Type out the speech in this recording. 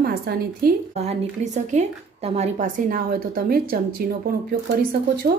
આસાનીથી બહાર નીકળી શકે. તમારી પાસે ના હોય તો તમે ચમચીનો પણ ઉપયોગ કરી શકો છો.